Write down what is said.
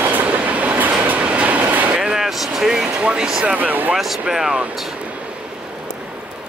NS 227 westbound.